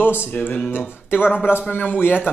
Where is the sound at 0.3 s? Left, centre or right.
Left.